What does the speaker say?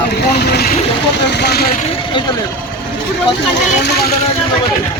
Phone గురించి ఎక్కువ response అయితే లేదు. 2 గంటలు.